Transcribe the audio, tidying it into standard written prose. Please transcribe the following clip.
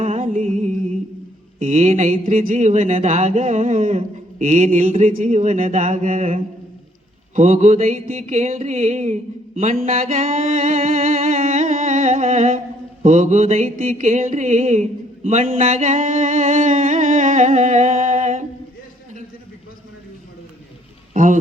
ಏನೈತ್ರಿ ಜೀವನದಾಗ, ಏನಿಲ್ರಿ ಜೀವನದಾಗ, ಹೋಗುದೈತಿ ಕೇಳ್ರಿ ಮಣ್ಣಾಗ, ಹೋಗುದೈತಿ ಕೇಳ್ರಿ ಮಣ್ಣಾಗ. ಹೌದು.